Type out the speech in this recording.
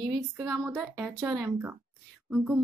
ये भी किसका काम होता है? HRM का। उनको।